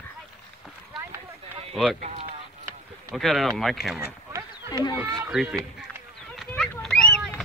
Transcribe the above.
Look. Look at it on my camera. It looks creepy.